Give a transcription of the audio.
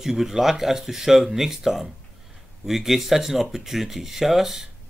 You would like us to show next time we get such an opportunity. Show us.